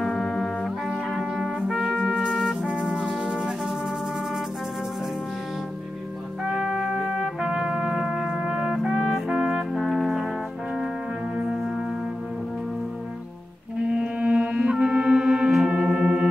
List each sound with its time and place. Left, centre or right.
0.0 s music: centre
0.8 s trumpet: centre
2.6 s music: centre
6.4 s music: centre
7.4 s trumpet: centre
9.3 s music: centre
13.8 s whale vocalization: right
14.8 s music: centre